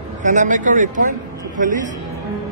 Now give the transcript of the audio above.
Can I make a report to police?